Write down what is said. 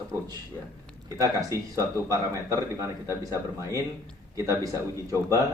approach ya. Kita kasih suatu parameter di mana kita bisa bermain, kita bisa uji coba.